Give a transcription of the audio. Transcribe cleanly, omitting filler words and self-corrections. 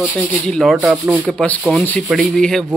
होते हैं कि जी लॉट आप लोगों के पास कौन सी पड़ी हुई है। वो।